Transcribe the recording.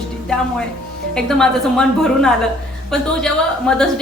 त्यामुळे एकदम माझं असं मन भरून आलं. पण तो जेव्हा मदर्स डे.